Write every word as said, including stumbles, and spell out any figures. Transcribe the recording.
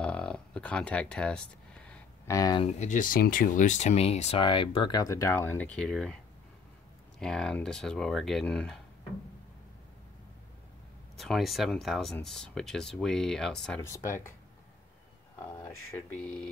Uh, the contact test, and it just seemed too loose to me, so I broke out the dial indicator, and this is what we're getting. twenty-seven thousandths, which is way outside of spec. Uh, should be.